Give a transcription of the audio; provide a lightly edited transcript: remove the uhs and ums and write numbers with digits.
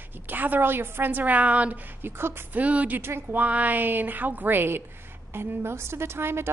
You gather all your friends around, you cook food, you drink wine. How great. And most of the time it